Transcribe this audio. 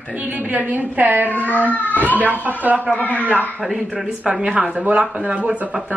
I libri all'interno, abbiamo fatto la prova con l'acqua dentro, risparmiata, avevo l'acqua nella borsa, ho fatto.